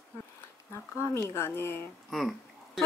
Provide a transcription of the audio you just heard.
中身がね、うん。